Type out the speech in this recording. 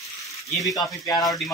ये भी काफी प्यारा और डिमांड।